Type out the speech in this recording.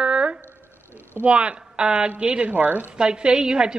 Want a gaited horse, like say you had to